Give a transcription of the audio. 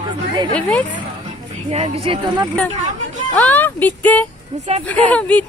Evet. Yani bir jetona Aa, bitti. Misafir Bitti.